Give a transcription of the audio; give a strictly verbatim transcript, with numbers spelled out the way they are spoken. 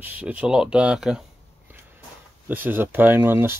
It's, it's a lot darker. This is a pain when this